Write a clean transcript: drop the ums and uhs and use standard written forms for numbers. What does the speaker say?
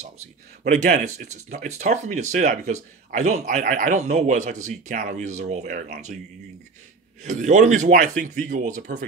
Obviously. But again, it's tough for me to say that because I don't know what it's like to see Keanu Reeves as the role of Aragorn. So the only reason why I think Viggo was a perfect